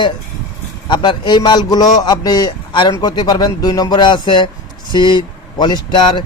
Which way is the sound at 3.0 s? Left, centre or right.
Left.